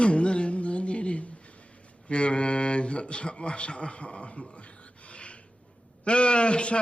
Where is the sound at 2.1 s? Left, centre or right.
Left.